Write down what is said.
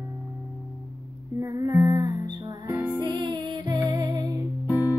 Na maro azy ireny.